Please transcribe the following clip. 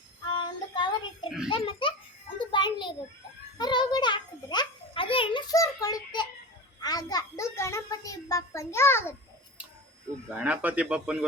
ಒಂದು ಕವರ್ ಇಟ್ಟಿರುತ್ತೆ, ಮತ್ತೆ ಒಂದು ಬಾಂಡ್ಲಿ ಇರುತ್ತೆ. ಅದ್ರೊಳಗಡೆ ಹಾಕಿದ್ರೆ ಅದು ಎಣ್ಣೆ ಸೋರ್ಕೊಳ್ಳುತ್ತೆ. ಆಗ ಅದು ಗಣಪತಿ ಬಪ್ಪಂಗೆ ಆಗುತ್ತೆ. ಗಣಪತಿ ಬಪ್ಪನ್ಗೆ.